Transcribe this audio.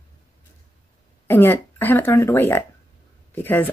And yet I haven't thrown it away yet because